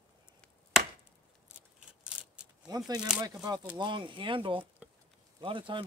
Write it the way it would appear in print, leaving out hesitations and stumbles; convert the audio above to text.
One thing I like about the long handle, a lot of times